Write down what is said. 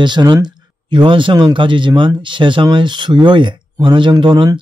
대해서는 유한성은 가지지만 세상의 수요에 어느 정도는